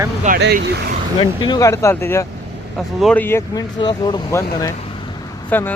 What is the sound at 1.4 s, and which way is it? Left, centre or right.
Speech, centre.